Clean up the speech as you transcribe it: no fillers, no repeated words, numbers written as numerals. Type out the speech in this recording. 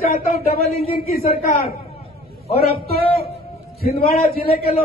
चाहता हूं double engine की सरकार। और अब तो छिंदवाड़ा जिले के लोग।